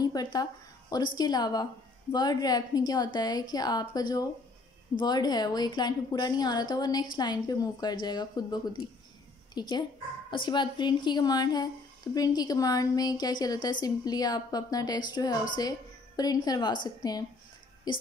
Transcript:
नहीं पड़ता। और उसके अलावा वर्ड रैप में क्या होता है कि आपका जो वर्ड है वो एक लाइन पे पूरा नहीं आ रहा था, वो नेक्स्ट लाइन पे मूव कर जाएगा खुद ब खुद ही, ठीक है। उसके बाद प्रिंट की कमांड है, तो प्रिंट की कमांड में क्या किया जाता है, सिंपली आप अपना टेक्स्ट जो है उसे प्रिंट करवा सकते हैं। इस।